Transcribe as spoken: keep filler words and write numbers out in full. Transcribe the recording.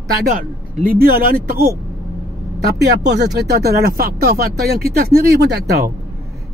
Tak ada. Libya lah ni teruk. Tapi apa saya cerita tu adalah fakta-fakta yang kita sendiri pun tak tahu.